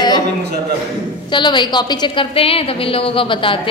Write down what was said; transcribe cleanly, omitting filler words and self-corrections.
चलो भाई copy check करते हैं तब इन लोगों को बताते।